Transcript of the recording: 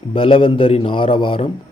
பலவந்தரின் ஆரவாரம்.